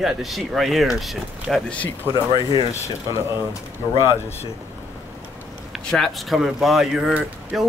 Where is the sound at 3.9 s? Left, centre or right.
Left.